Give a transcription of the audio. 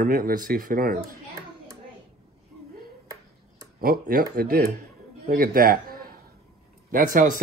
It. Let's see if it arms. Oh, yep, it did. Look at that. That's how